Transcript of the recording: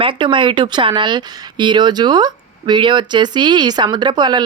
Back to my YouTube channel. ఈరోజు video వచ్చేసి ఈ సముద్రపు అలల.